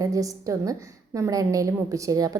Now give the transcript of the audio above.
Just ഒന്ന് നമ്മുടെ എണ്ണയിൽ മൂപ്പിച്ച് തരിക. അപ്പോൾ